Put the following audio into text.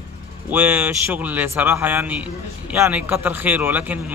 والشغل صراحة يعني كتر خيره، لكن.